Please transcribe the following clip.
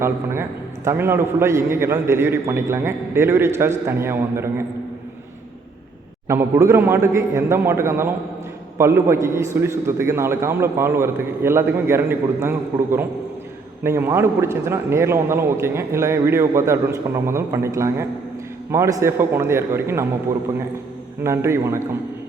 கால் பண்ணுங்கள். தமிழ்நாடு ஃபுல்லாக எங்கே கேட்டாலும் டெலிவரி பண்ணிக்கலாங்க. டெலிவரி சார்ஜ் தனியாக வந்துடுங்க. நம்ம கொடுக்குற மாட்டுக்கு எந்த மாட்டுக்காக இருந்தாலும் பல்லு பாக்கிக்கு, சுழி சுத்தத்துக்கு, 4 காம்பில் பால் வரத்துக்கு எல்லாத்துக்குமே கேரண்டி கொடுத்தாங்க கொடுக்குறோம். நீங்கள் மாடு பிடிச்சிருந்துச்சுன்னா நேரில் வந்தாலும் ஓகேங்க. இல்லை வீடியோவை பார்த்து அட்வான்ஸ் பண்ணுற மாதிரி இருந்தாலும் பண்ணிக்கலாங்க. மாடு சேஃபாக கொண்டு வந்து இறக்க வரைக்கும் நம்ம பொறுப்புங்க. நன்றி, வணக்கம்.